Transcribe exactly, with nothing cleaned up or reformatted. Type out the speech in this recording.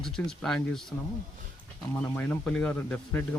కాన్స్టిట్యూన్స్ plan చేస్తున్నాము. మన మైనంపల్లి గారు డెఫినెట్గా.